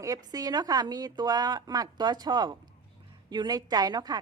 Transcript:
FC เนาะค่ะ มีตัวมักตัวชอบอยู่ในใจเนาะค่ะ